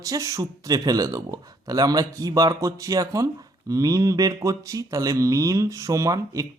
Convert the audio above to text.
হচ্ছে সূত্রে ফেলে দেবো। তাহলে আমরা কি বার করছি এখন? মিন বের করছি। তাহলে মিন সমান একটু।